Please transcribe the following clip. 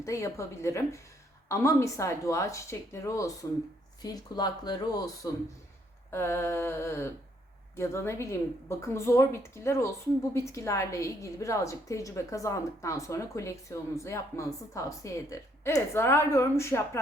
Yapabilirim. Ama misal dua çiçekleri olsun, fil kulakları olsun, ya da ne bileyim bakımı zor bitkiler olsun, bu bitkilerle ilgili birazcık tecrübe kazandıktan sonra koleksiyonunuzu yapmanızı tavsiye ederim. Evet, zarar görmüş yaprak.